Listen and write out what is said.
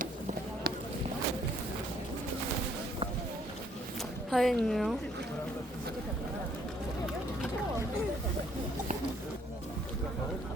다행이네요.